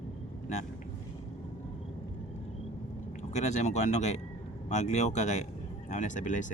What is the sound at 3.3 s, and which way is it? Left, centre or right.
A man's voice, left.